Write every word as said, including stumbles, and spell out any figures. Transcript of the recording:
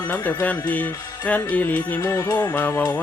น้ำแต่แฟนพี่แม่นอีหลีที่หมู่โทรมาเว้า